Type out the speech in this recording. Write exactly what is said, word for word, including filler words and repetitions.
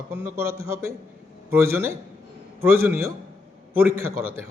করাতে হবে, প্রয়োজনে প্রয়োজনীয় পরীক্ষা করাতে হবে।